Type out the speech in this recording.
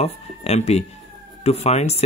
of MP. To find